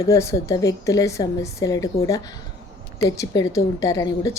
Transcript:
సొంత వ్యక్తులే సమస్యలను కూడా తెచ్చిపెడుతూ ఉంటారని కూడా.